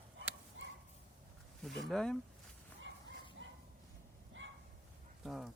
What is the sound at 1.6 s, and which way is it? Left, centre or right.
Speech, centre.